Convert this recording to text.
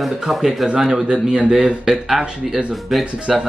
The cupcake lasagna we did, me and Dave, it actually is a big success.